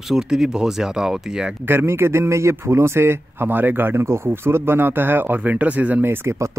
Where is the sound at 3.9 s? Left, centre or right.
Right.